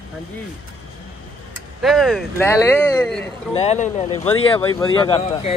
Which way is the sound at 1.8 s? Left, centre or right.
Centre.